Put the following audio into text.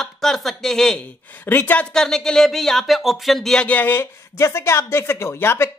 कर सकते हैं। रिचार्ज करने के लिए भी यहाँ पे ऑप्शन दिया गया है। जैसे कि आप देख सकते हो यहाँ पे।